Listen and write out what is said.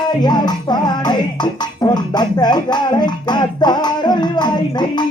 ஐயப்பனை உன் பக்தர்களை காத்தாருள்வாய்.